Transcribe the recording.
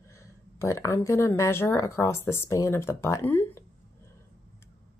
But I'm gonna measure across the span of the button.